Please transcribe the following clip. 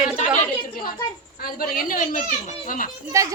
Chocolate வச்சிருக்கேன் நான். அது பாரு, என்ன வேணுமோ எடுத்துக்கோமா. வாமா. இந்த.